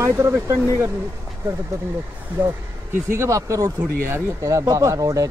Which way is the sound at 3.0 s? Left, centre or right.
Right.